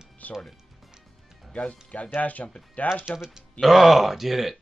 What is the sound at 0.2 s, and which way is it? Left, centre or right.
Music, left.